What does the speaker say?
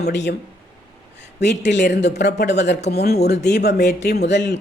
முடியும். வீட்டிலிருந்து புறப்படுவதற்கு முன் ஒரு தீபம் ஏற்றி முதலில்